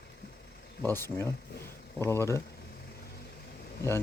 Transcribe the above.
Basmıyor. Oraları yani.